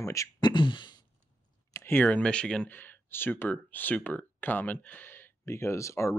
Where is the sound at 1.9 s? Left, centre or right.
Left.